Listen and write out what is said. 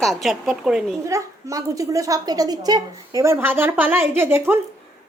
কাজ ঝটপট করে নিই। বন্ধুরা, মা গুচিগুলো সব কেটে দিচ্ছে, এবার ভাজার পালা। এই যে দেখুন।